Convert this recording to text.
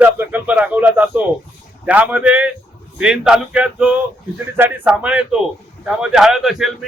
प्रकल्प राबवला जातो. त्यामध्ये पेण तालुक्यात जो खिचडीसाठी सामान येतो, त्यामध्ये हळद असेल, मीठ.